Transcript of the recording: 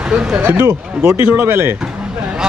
सिद्धू, गोटी सोडा प्यायला.